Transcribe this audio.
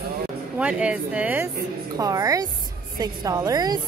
What is this? Cars, $6.